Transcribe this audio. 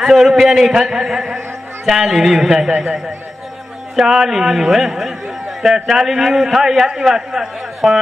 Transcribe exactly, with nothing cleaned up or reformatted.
સો રૂપિયાની ચાલી વ્યુ થાય. ચાલી વ્યુ હે, તે ચાલી વ્યુ થાય, સાચી વાત. પણ.